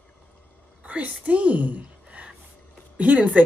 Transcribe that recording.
Christine. He didn't say